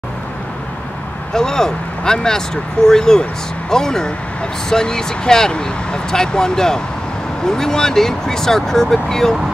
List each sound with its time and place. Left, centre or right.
1.3 s speech: centre